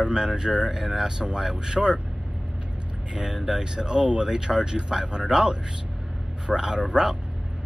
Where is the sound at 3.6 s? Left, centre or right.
Right.